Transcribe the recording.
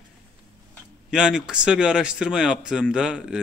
Yani kısa bir araştırma yaptığımda